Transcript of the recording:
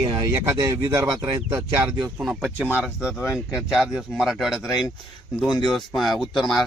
एखाद्या विदर्भात राहील तर 4 दिवस पुन्हा पश्चिम महाराष्ट्रात राहील, 4 दिवस मराठवाड्यात राहील, 2 दिवस उत्तर महाराष्ट्रात.